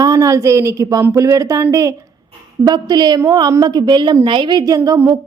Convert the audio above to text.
స్నానాలు చేయనికి పంపులు పెడతాండే. భక్తులేమో అమ్మకి బెల్లం నైవేద్యంగా.